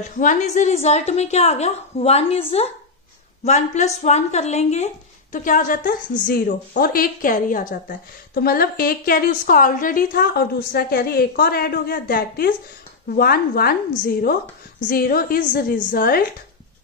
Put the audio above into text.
1 is result में क्या आ गया, 1 is 1 plus 1 कर लेंगे तो क्या आ जाता है 0, और एक कैरी आ जाता है। तो मतलब एक कैरी उसका ऑलरेडी था और दूसरा कैरी एक और ऐड हो गया, that is 1 1 0 0 is result.